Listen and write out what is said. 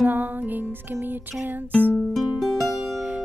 Longings, give me a chance.